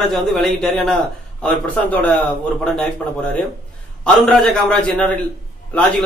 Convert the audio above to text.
ராஜா வந்து விலகிட்டாரு. ஏன்னா அவர் பிரசாந்தோட ஒரு படம் டைரக்ட் பண்ண போறாரு. அருண்ராஜா காமராஜ் என்ன லாஜிக்ல.